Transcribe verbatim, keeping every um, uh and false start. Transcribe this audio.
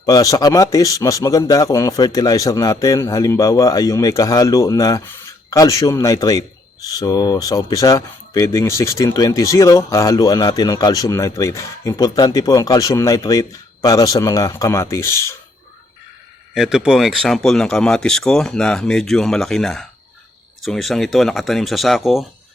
Para sa kamatis, mas maganda kung ang fertilizer natin halimbawa ay yung may kahalo na calcium nitrate. So sa umpisa, pwedeng sixteen twenty zero, hahaluan natin ng calcium nitrate. Importante po ang calcium nitrate para sa mga kamatis. Ito po ang example ng kamatis ko na medyo malaki na. Itong isang ito nakatanim sa sako.